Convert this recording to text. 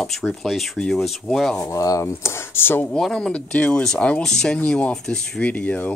Replaced for you as well. So what I'm going to do is I will send you off this video.